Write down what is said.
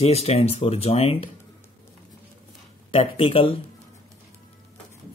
J stands for Joint Tactical.